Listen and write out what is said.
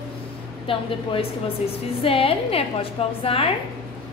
Então, depois que vocês fizerem, né, pode pausar.